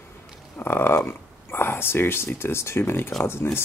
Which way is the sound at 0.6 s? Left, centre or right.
Left.